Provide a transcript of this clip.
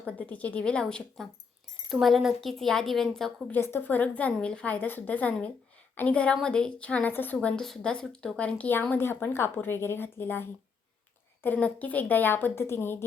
पद्धतीचे दिवे लावू शकता. तुम्हाला नक्कीच या दिव्यांचा खूप जास्त फरक जाणवेल, फायदासुद्धा जाणवेल आणि घरामध्ये छान असा सुगंधसुद्धा सुटतो, कारण की यामध्ये आपण कापूर वगैरे घातलेला आहे. तर नक्कीच एकदा या पद्धतीने.